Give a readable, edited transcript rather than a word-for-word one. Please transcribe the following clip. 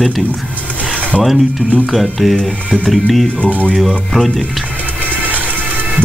Settings, I want you to look at the 3D of your project.